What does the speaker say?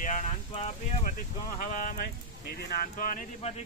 प्रियाणां त्वा प्रियपतिगो हवामहे निधिनां त्वा निधिपति।